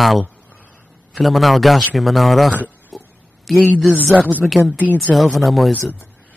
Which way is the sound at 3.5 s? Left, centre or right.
Centre.